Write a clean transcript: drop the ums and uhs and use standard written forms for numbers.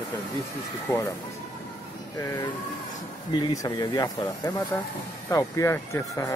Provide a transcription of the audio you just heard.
Επενδύσεις στη χώρα μας. Μιλήσαμε για διάφορα θέματα, τα οποία και θα